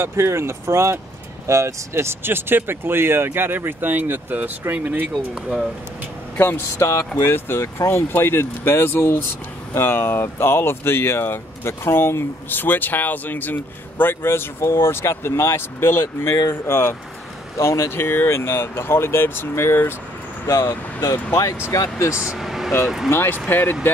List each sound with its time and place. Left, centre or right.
0.0 s speech: right
5.1 s speech: centre
6.8 s speech: left
7.2 s speech: left
20.4 s speech: left
22.1 s speech: centre
22.4 s vehicle: centre
23.0 s speech: left